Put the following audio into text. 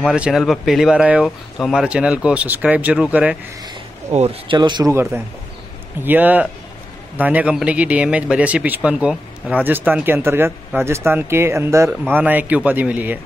हमारे चैनल पर पहली बार आए हो तो हमारे चैनल को सब्सक्राइब जरूर करें और चलो शुरू करते हैं। यह धानिया कंपनी की DMH 8255 को राजस्थान के अंतर्गत राजस्थान के अंदर महानायक की उपाधि मिली है।